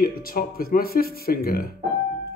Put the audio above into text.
At the top with my fifth finger.